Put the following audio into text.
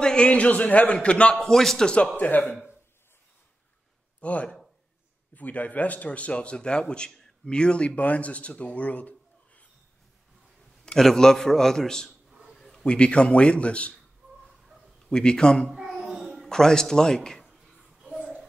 The angels in heaven could not hoist us up to heaven. But if we divest ourselves of that which merely binds us to the world, out of love for others, we become weightless. We become Christ-like.